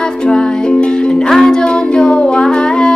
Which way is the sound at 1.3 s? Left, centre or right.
Centre.